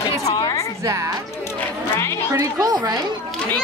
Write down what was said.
It's against that. Right? Pretty cool, right?